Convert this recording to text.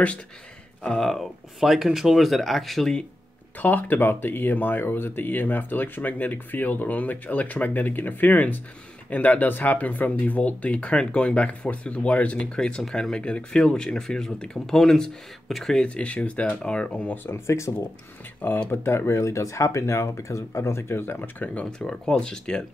First flight controllers that actually talked about the EMI, or was it the EMF, the electromagnetic field or electromagnetic interference, and that does happen from the current going back and forth through the wires, and it creates some kind of magnetic field which interferes with the components, which creates issues that are almost unfixable. But that rarely does happen now because I don't think there's that much current going through our quads just yet.